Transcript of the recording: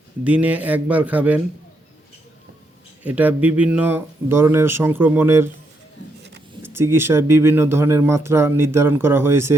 দিনে একবার খাবেন। এটা বিভিন্ন ধরনের সংক্রমণের চিকিৎসায় বিভিন্ন ধরনের মাত্রা নির্ধারণ করা হয়েছে।